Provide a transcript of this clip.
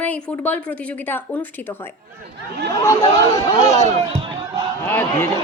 এই ফুটবল প্রতিযোগিতা অনুষ্ঠিত হয়।